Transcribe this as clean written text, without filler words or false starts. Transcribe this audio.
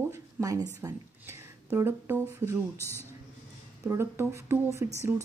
Minus 1. Product of roots, product of two of its roots.